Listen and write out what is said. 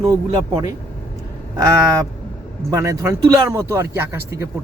স্নোগুলা পড়ে, মানে ধরেন তুলার মতো আর কি আকাশ থেকে।